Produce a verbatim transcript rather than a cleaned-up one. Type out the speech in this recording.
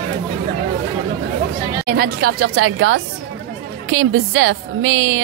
كاين هاد ال capteur تاع الغاز، كاين بزاف mais.